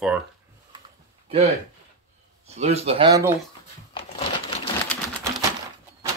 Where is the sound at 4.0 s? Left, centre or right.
Left.